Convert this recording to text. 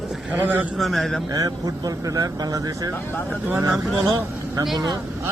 খেলা দেখার জন্য আমি আইলাম। ফুটবল প্লেয়ার বাংলাদেশের। তোমার নাম কি বলো? নাম বলো।